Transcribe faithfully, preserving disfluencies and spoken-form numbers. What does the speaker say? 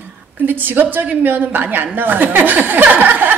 근데 직업적인 면은 많이 안 나와요.